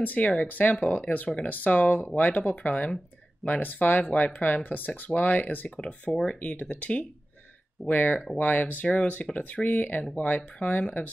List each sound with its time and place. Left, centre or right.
0.0 s speech: left